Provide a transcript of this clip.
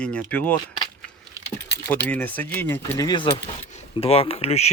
Пілот, подвійне сидіння, телевізор, два ключі.